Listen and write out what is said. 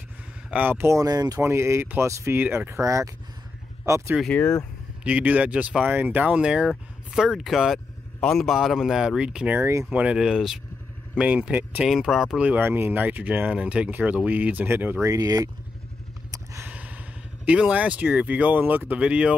Pulling in 28 plus feet at a crack. Up through here, you can do that just fine. Down there, third cut on the bottom in that reed canary when it is maintained properly, I mean nitrogen and taking care of the weeds and hitting it with radiate. Even last year, if you go and look at the video